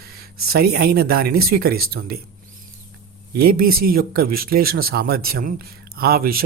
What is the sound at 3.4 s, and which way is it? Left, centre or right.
Speech, right.